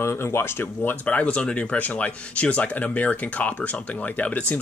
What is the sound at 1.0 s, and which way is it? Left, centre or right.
Speech, centre.